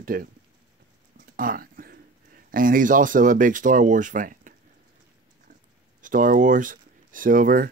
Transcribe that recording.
Too. Alright. And he's also a big Star Wars fan. Star Wars, silver.